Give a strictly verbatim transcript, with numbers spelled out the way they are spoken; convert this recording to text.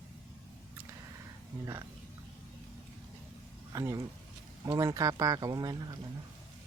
นี่ละ อันนี้ โมเมนต์คาปลากับโมเมนต์นะครับเนาะ